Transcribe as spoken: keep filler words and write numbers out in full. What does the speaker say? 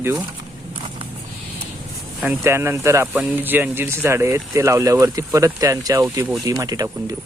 देऊ आणि त्यानंतर आपण जे अंजीरची झाडे आहेत ते लावल्यावरती परत त्यांच्या अवतीभोवती माती टाकून देऊ.